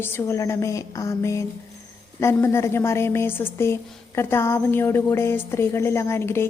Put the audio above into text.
കൊള്ളണമേ. ആമേൻ. നന്മ നിറഞ്ഞ മറിയമേ സ്വസ്തി, കർത്താവ് അങ്ങയോടുകൂടെ സ്ത്രീകളിൽ അങ്ങ്.